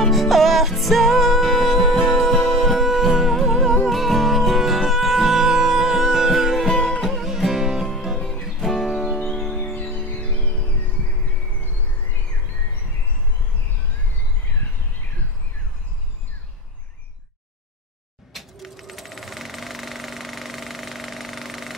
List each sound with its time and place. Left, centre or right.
0.1 s music: centre
6.7 s music: centre
7.0 s music: centre
8.5 s music: centre
8.8 s music: centre
9.8 s music: left
18.3 s sewing machine: centre